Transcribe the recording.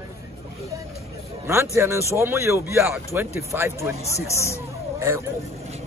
Mmeranteɛ no nso wɔn yɛ obi a 25, 26 ɛrekɔ.